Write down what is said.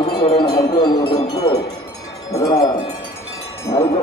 ఎవరైనా కంప్లైంట్ దొరికితే అక్కడ.